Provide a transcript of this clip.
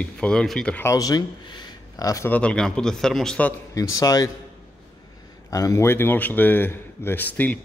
For the oil filter housing. After that, I'm gonna put the thermostat inside, and I'm waiting also the steel.